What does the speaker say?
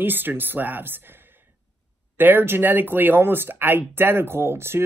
Eastern Slavs. They're genetically almost identical to